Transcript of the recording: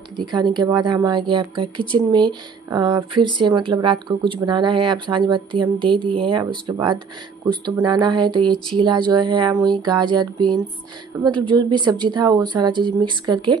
दिखाने के बाद हम आ गए आपका किचन में। फिर से मतलब रात को कुछ बनाना है। अब सांझ बत्ती हम दे दिए हैं, अब उसके बाद कुछ तो बनाना है। तो ये चीला जो है हम वही गाजर बीन्स मतलब जो भी सब्जी था वो सारा चीज़ मिक्स करके।